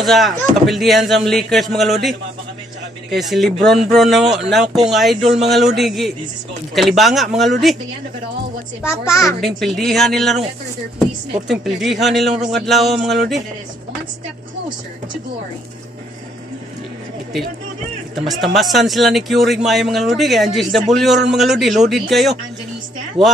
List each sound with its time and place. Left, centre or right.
0.0 s a man's voice: centre
3.1 s a man's voice: centre
9.1 s a man's voice: centre
11.6 s a man's voice: centre
18.2 s a man's voice: centre
23.2 s speech: right